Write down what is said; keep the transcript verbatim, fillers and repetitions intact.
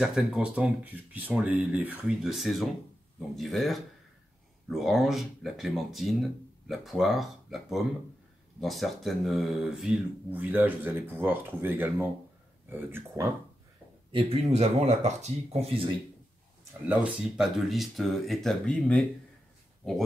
Certaines constantes qui sont les, les fruits de saison, donc d'hiver, l'orange, la clémentine, la poire, la pomme. Dans certaines villes ou villages, vous allez pouvoir trouver également euh, du coing. Et puis nous avons la partie confiserie. Là aussi, pas de liste établie, mais on